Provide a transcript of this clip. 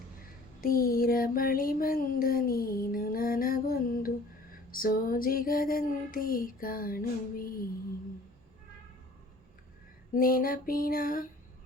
ತೀರ ಬಳಿ ಬಂದ ನೀನು ನನಗೊಂದು ಸೋಜಿಗದಂತೆ ಕಾಣುವೆ. ನೆನಪಿನ.